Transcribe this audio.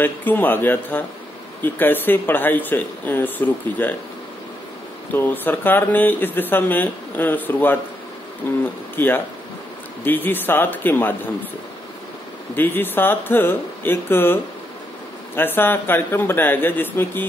Vacuum आ गया था कि कैसे पढ़ाई शुरू की जाए। तो सरकार ने इस दिशा में शुरुआत किया डीजी साथ के माध्यम से। डीजी साथ एक ऐसा कार्यक्रम बनाया गया जिसमें कि